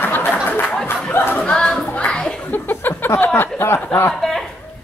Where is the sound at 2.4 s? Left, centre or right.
Left.